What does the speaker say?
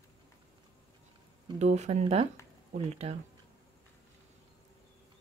दो फंदा उल्टा।